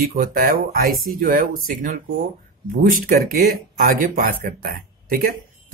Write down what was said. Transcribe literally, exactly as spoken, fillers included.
होता है, वो आईसी जो है उस सिग्नल को बूस्ट करके आगे पास करता है, ठीक है।